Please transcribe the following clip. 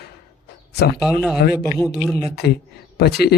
સંભાવના હવે બહુ દૂર નથી. પછી.